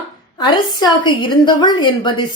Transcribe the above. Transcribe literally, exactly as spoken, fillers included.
அரசியாக இருந்தவள் என்பதை.